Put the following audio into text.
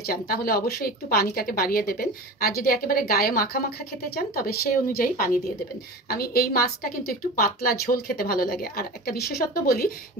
চান তাহলে অবশ্যই একটু পানিটাকে বাড়িয়ে দেবেন, আর যদি একেবারে গায়ে মাখা মাখা খেতে চান তবে সেই অনুযায়ী পানি দিয়ে দেবেন। আমি এই মাছটা কিন্তু একটু পাতলা ঝোল খেতে ভালো লাগে। আর একটা বিশেষত্ব বলি,